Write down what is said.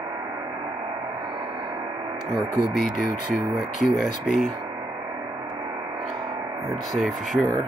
Or it could be due to QSB. Hard to say for sure.